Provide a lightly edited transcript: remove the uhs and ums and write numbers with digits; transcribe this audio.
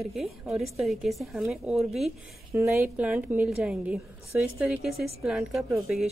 करके, और इस तरीके से हमें और भी नए प्लांट मिल जाएंगे। सो इस तरीके से इस प्लांट का प्रोपेगेशन।